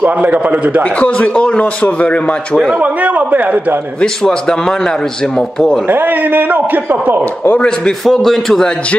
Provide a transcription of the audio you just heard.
Ot lega pa Lujudaya. Because we all know so very much well. Pien wangeyo maber adada ni. This was the mannerism of Paul. En eno kit pa Paulo. Always before going to the